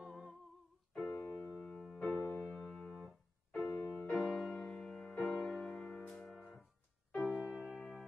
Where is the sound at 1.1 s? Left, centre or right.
Left.